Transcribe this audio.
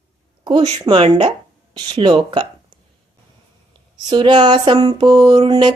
ಕೂಷ್ಮಾಂಡ ಶ್ಲೋಕ. ಸುರಾಸಂಪೂರ್ಣ.